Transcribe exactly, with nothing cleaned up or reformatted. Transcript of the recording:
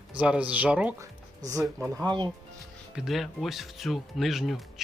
Зараз жарок з мангалу піде ось в цю нижню.